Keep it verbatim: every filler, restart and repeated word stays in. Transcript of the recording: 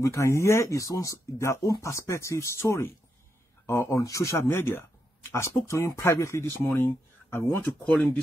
We can hear his own, their own perspective story uh, on social media. I spoke to him privately this morning. I want to call him this.